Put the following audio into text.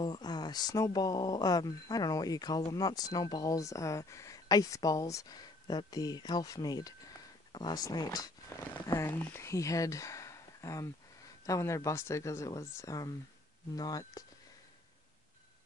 Snowball, I don't know what you call them, not snowballs, ice balls that the elf made last night. And he had, that one there busted because it was not.